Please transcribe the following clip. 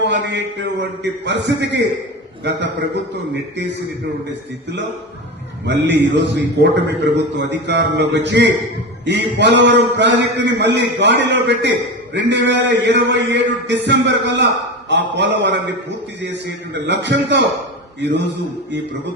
అనేటువంటి పరిస్థితికి గత ప్రభుత్వం నెట్టేసినటువంటి స్థితిలో మళ్ళీ ఈరోజు ఈ కూటమి ప్రభుత్వం అధికారంలోకి వచ్చి ఈ పోలవరం ప్రాజెక్టుని మళ్ళీ గాడిలో పెట్టి 2027 డిసెంబర్ కల్లా ఆ పోలవరాన్ని పూర్తి చేసేటువంటి లక్ష్యంతో ఈరోజు ఈ ప్రభుత్వం.